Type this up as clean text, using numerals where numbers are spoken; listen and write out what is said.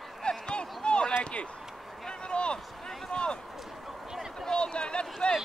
Let's go, come on. Move it on, move it on. Put the ball down, let's play.